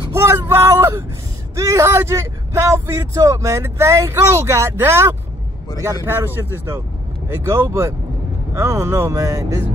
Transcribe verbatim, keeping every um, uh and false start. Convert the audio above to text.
Horsepower, three hundred pound feet of torque, man. The thing go, goddamn. I got the paddle shifters though. They go, but I don't know, man. This.